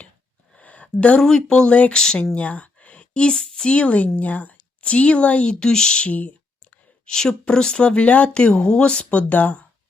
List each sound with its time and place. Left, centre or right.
0.6 s a sound: left
1.2 s speech: centre
2.3 s speech: left
6.1 s speech: left
7.0 s speech: centre; by 9.6 s left